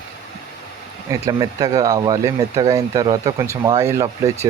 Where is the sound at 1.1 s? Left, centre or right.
Centre.